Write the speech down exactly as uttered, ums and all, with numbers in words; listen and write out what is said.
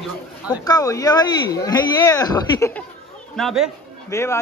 हुक्का वही है भाई, ये वही ना बे बे।